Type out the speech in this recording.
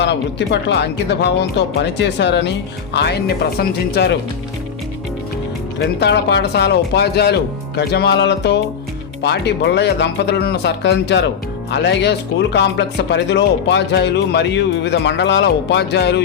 తన వృత్తి పట్ల అంకితభావంతో పనిచేశారని ఆయన్ని ప్రశంసించారు. రింతాడ పాఠశాల ఉపాధ్యాయులు గజమాలలతో పాటి బుల్లయ్య దంపతులను సత్కరించారు. అలాగే స్కూల్ కాంప్లెక్స్ పరిధిలో ఉపాధ్యాయులు మరియు వివిధ మండలాల ఉపాధ్యాయులు